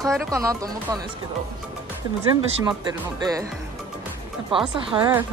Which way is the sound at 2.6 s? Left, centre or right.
Centre.